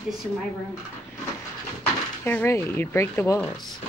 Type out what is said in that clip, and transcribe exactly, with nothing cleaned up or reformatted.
This in my room. Yeah, right. You'd break the walls.